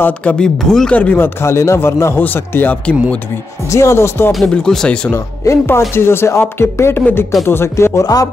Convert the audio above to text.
कभी भूल कर भी मत खा लेना, वरना हो सकती है आपकी मौत भी। जी हाँ दोस्तों, आपने बिल्कुल सही सुना। इन 5 चीजों से आपके पेट में दिक्कत हो सकती है और आप।